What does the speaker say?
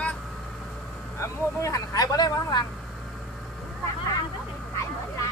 อ่ะมุ้ยหันขายบ่ได้มาข้างหลัง ขายเหมือน